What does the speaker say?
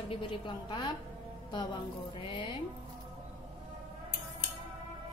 Diberi pelengkap bawang goreng.